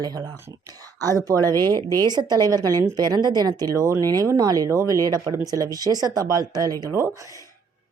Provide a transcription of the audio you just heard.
தலைகளாகும். அதுபோலவே தேசத் தலைவர்களின் பிறந்த தினத்திலோ நினைவு நாளிலோ வெளியிடப்படும் சில விசேஷ தபால் தலைகளோ.